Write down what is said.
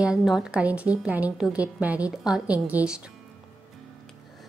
They are not currently planning to get married or engaged.